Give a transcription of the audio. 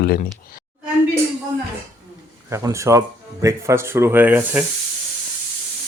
তুলে নিই। এখন সব ব্রেকফাস্ট শুরু হয়ে গেছে।